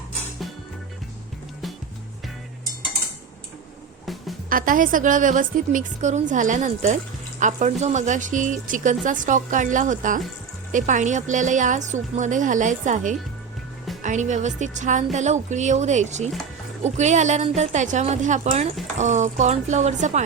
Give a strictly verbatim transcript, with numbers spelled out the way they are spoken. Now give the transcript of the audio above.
आता हे सगळं व्यवस्थित मिक्स करून झाल्यानंतर आपण जो मगाशी चिकनचा स्टॉक काढला होता ते पाणी आपल्याला या सूपमध्ये घालायचं आहे आणि व्यवस्थित छान त्याला उकळी येऊ द्यायची. उकळी आल्यानंतर त्याच्यामध्ये आपण कॉर्नफ्लॉवरचं पाणी.